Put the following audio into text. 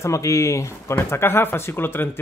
Estamos aquí con esta caja, fascículo 32.